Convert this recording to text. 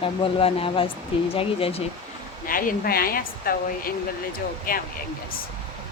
બોલવાના અવાજથી જાગી જાય છે. અને આર્યનભાઈ અહીંયા સુતા હોય, એને બદલે જો ક્યાં વયા ગયા છે.